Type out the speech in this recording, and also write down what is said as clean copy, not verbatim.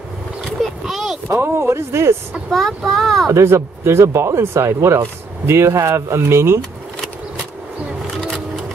The egg. Oh, what is this? A bubble. Oh, there's a ball inside. What else? Do you have a mini?